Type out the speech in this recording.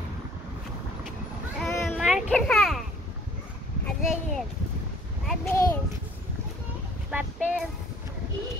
Market. Bye. Bye.